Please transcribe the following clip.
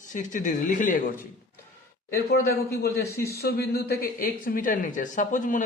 60 degree লিখে লিখে করছি। এরপরে দেখো কি বলছে, শীর্ষবিন্দু থেকে এক্স মিটার নিচে। সাপোজ মনে